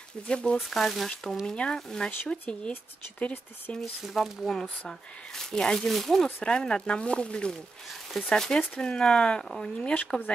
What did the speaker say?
Где было сказано, что у меня на счете есть 472 бонуса, и один бонус равен 1 рублю. То есть, соответственно, не мешкав,